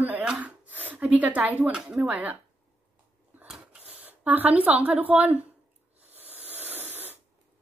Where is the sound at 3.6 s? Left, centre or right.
Right.